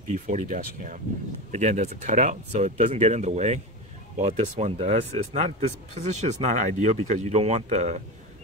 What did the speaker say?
B40 dash cam. Again, there's a cutout, so it doesn't get in the way. While this one does. It's not, this position is not ideal because you don't want the